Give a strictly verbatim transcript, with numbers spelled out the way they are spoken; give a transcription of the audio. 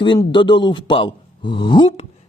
Він додолу впав. Гуп!